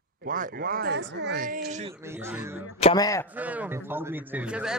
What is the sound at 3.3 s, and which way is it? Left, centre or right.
A man's voice, centre.